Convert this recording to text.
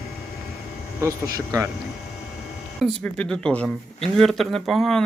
Просто шикарний. В принципі, підітожимо. Інвертор непоганий.